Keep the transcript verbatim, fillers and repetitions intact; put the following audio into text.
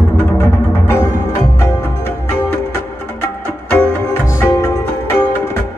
(no speech)